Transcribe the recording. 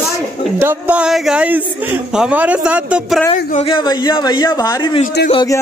डब्बा है गाइस, हमारे साथ तो प्रैंक हो गया भैया, भैया भारी मिस्टेक हो गया।